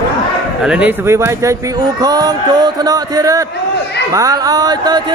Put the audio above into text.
ឥឡូវនេះសវីវាយចេញពីអ៊ូខងចូលថ្នាក់ធីរិតបាល់ឲ្យទៅ។